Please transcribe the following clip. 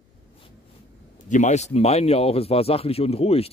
Die meisten meinen ja auch, es war sachlich und ruhig.